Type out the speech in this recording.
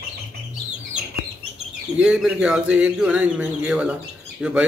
ये मेरे ख्याल से एक जो है ना इनमें ये वाला जो भाई।